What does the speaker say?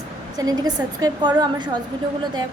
চ্যানেলটিকে সাবস্ক্রাইব করো, আমার শর্টস ভিডিওগুলো দেখো।